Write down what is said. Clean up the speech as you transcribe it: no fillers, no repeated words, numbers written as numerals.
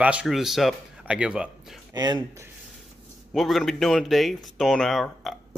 I screw this up, I give up. And what we're going to be doing today, throwing our